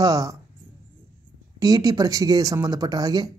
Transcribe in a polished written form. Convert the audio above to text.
TET ಪರೀಕ್ಷೆಗೆ ಸಂಬಂಧಪಟ್ಟ ಹಾಗೆ.